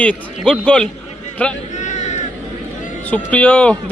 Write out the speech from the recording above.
Good goal Supriyo.